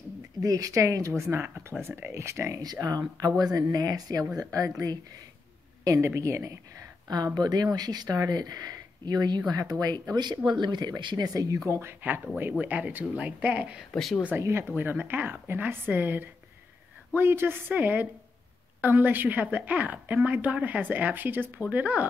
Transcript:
The exchange was not a pleasant exchange. I wasn't nasty. I wasn't ugly in the beginning. But then when she started, you gonna have to wait. I mean, well, let me take it back. She didn't say you gonna have to wait with attitude like that. But she was like, you have to wait on the app. And I said, well, you just said, unless you have the app. And my daughter has the app. She just pulled it up.